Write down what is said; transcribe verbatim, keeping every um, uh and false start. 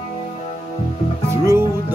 Through.